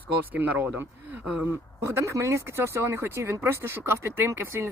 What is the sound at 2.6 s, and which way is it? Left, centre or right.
A woman's voice, right.